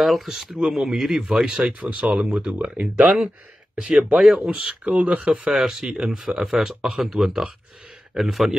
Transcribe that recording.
Wêreld gestroom om hierdie wysheid van Salomo te hoor. En dan is hier 'n baie onskuldige versie in vers 28 in van.